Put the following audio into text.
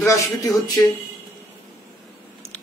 মুদ্রাস্ফীতি হচ্ছে।